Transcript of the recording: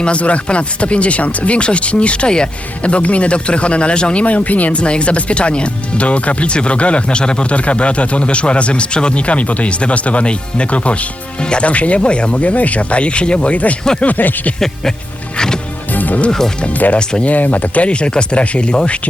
Mazurach ponad 150. Większość niszczeje, bo gminy, do których one należą, nie mają pieniędzy na ich zabezpieczanie. Do kaplicy w Rogalach nasza reporterka Beata Ton weszła razem z przewodnikami po tej zdewastowanej nekropolii. Ja tam się nie boję, mogę wejść, a palik się nie boi, to nie mogę wejść. Duchów tam teraz to nie ma, to kiedyś tylko straszyli kości.